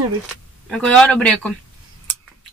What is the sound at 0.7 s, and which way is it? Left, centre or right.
Speech, centre.